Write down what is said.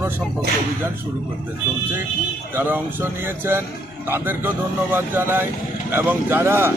জনসম্পর্ক অভিযান শুরু করতে চলছে। যারা অংশ নিয়েছেন তাদেরকেও ধন্যবাদ জানাই এবং যারা